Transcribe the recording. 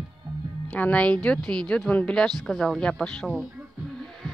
Она идет и идет. Вон Беляш сказал, я пошел.